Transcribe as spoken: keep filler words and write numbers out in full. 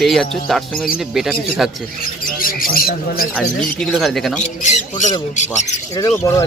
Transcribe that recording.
পেয়ে যাচ্ছ, তার সঙ্গে কিন্তু বেটা পিসও থাকছে। আর মিল্কিগুলো খালি দেখে নাও। কোনটা দেবো? বাহ। এটা দেবো বড়।